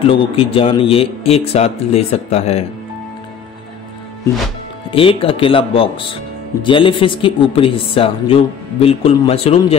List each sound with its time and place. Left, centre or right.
0.1 s speech: left
4.9 s speech: left